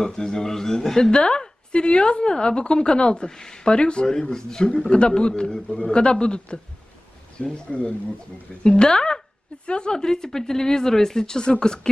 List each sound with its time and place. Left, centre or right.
0.0 s a man's voice: centre